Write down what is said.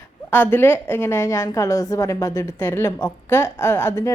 അതിൽ ഇങ്ങനെ ഞാൻ കളേഴ്സ് പറയുമ്പോൾ അത് എടുത്തരലും ഒക്കെ അതിന്റെ.